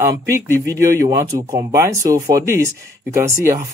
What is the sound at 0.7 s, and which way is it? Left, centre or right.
Speech, centre.